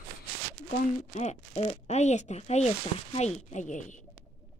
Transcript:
Ahí está, ahí está, ahí, ahí, ahí.